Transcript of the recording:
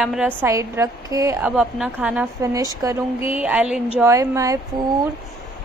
Camera side रख के अब अपना खाना फिनिश करूँगी। I will enjoy my food.